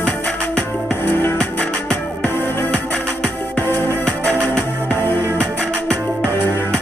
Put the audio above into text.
(no speech)